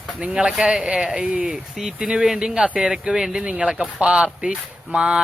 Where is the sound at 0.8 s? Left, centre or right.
Centre.